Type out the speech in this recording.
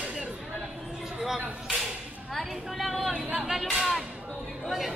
Haring Tulaon, Tanggaluan.